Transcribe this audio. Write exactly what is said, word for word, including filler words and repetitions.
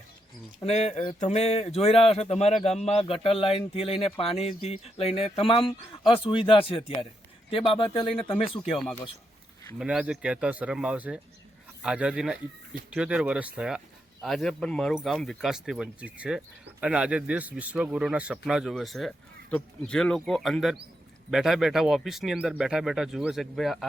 અને અ, તમે જોઈ રહ્યા છો, તમારા ગામમાં ગટર લાઇનથી લઈને પાણીથી લઈને તમામ અસુવિધા છે અત્યારે. તે બાબતે લઈને તમે શું કહેવા માગો છો? મને આજે કહેતા શરમ આવશે, આઝાદીના ઇઠ્યોતેર વર્ષ થયા, આજે પણ મારું ગામ વિકાસથી વંચિત છે અને આજે દેશ વિશ્વગુરુના સપના જોવે છે, તો જે લોકો અંદર બેઠા બેઠા, ઓફિસની અંદર બેઠા બેઠા જુએ છે કે ભાઈ આ.